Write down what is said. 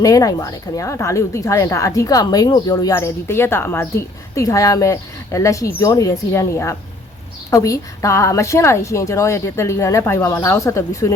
နဲနိုင်ပါတယ်ခင်ဗျာ။ဒါလေးကိုသိထားတယ်ဒါအဓိက main လို့ပြောလို့ရတယ်ဒီတရက်တာအမှာသိထားရမယ့်လက်ရှိပြောနေတဲ့ဈေးတန်းတွေကဟုတ်ပြီ။ဒါမရှင်းတာရှိရင်ကျွန်တော်ရဲ့ Telegram နဲ့ Viber မှာလာရောက်ဆက်သွယ်ပြီးဆွေးနွေး။